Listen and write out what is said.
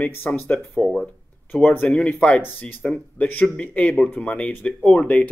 Make some step forward towards a unified system that should be able to manage the whole data.